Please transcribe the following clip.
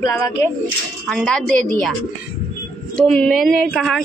लगा के अंडा दे दिया। तो मैंने कहा।